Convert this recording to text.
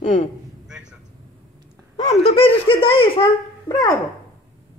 Δείξτε το. Α, μου το παίζεις και τα ίσα. Μπράβο.